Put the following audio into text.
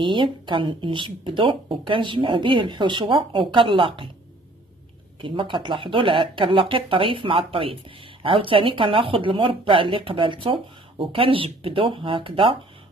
كنجبدو وكنجمع به الحشوه وكنلاقي كما كتلاحظوا، كنلاقي الطريف مع الطريف. عاوتاني كناخذ المربع اللي قبلته وكنجبدو هكذا.